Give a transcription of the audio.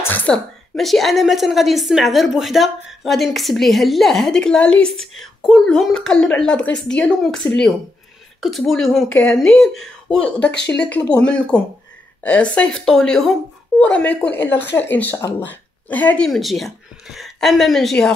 تخسر. ماشي أنا مثلا غادي نسمع غير بوحده غادي نكتب ليها، لا، هذيك la liste كلهم نقلب على l'adresse ديالهم ونكتب ليهم. كتبوا ليهم كاملين، وداكشي اللي طلبوه منكم صيفطوا ليهم، وراه ما يكون الا الخير ان شاء الله. هذه من جهة. اما من جهة.